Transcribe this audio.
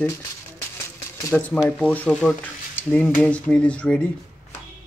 It. So that's my post-workout Leangains meal is ready.